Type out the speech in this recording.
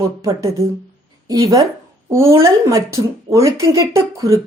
முற்பட்டது. இவர் ஊழல் மற்றும் ஒழுக்கங்கெட்ட.